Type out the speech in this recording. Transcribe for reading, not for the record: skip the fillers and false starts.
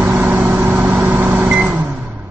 (no speech)